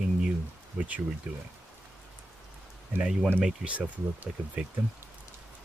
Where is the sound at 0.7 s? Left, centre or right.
Right.